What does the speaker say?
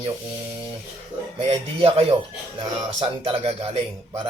Kung may idea kayo na saan talaga galing para.